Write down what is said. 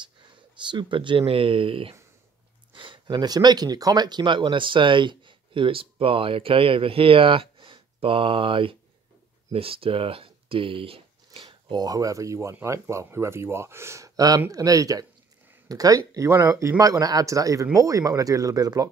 Super Jimmy. And then if you're making your comic, you might want to say who it's by. Okay, over here, by Mr. D, or whoever you want, right? Well, whoever you are. And there you go. Okay, you might want to add to that even more. You might want to do a little bit of block.